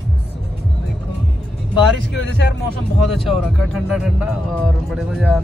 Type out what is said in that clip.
देखो बारिश की वजह से यार मौसम बहुत अच्छा हो रखा है, ठंडा ठंडा और बड़े मजे।